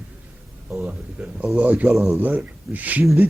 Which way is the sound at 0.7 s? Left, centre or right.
Centre.